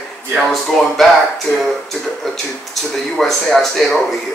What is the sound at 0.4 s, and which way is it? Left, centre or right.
Speech, centre.